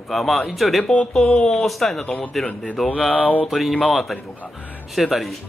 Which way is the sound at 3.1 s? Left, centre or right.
Left.